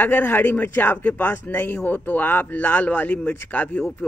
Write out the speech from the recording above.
अगर हरी मिर्च आपके पास नहीं हो तो आप लाल वाली मिर्च का भी उपयोग।